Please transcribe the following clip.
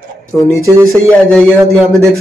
तो नीचे जैसे ही आ जाइएगा तो यहाँ पे देख।